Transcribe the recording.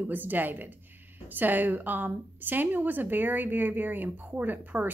Was David. So Samuel was a very, very, very important person.